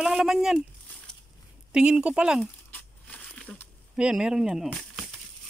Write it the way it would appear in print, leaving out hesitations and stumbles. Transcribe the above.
Walang laman yan. Tingin ko pa lang. Ayan, meron yan, oh.